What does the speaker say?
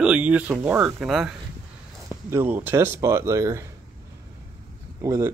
Really used some work, and I did a little test spot there where the